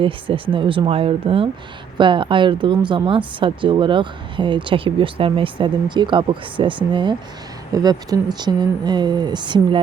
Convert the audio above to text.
Hissəsinə özüm ayırdım və ayırdığım zaman sadəcə olaraq çəkib göstərmək istədim ki, qabıq hissəsini və bütün içinin simləri.